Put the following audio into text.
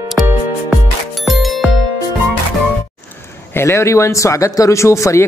Hello everyone, સ્વાગત કરું છું ફરી.